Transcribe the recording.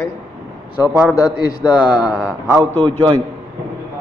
Okay. So far, that is the how to joint.